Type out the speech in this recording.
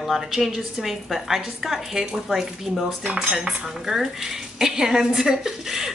A lot of changes to make, but I just got hit with like the most intense hunger, and